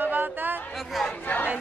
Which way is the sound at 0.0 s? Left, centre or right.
Right.